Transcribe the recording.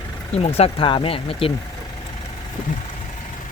มีหม่องซักผ้าแม่ แม่จิน